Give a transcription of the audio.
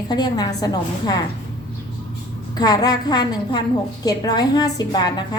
เขาเรียกนางสนมค่ะ ค่ะราคา 1,750 บาทนะคะ